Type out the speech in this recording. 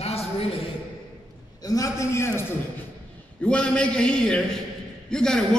That's really it. There's nothing else to it. You want to make it here, you got to work.